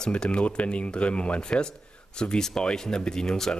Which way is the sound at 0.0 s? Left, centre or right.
Centre.